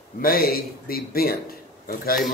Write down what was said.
may be bent, okay?